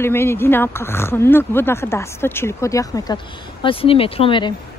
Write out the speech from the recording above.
Мени динам хунук буд, нахи дасто чиликот ях мекард. Ҳозир сини метро мерем.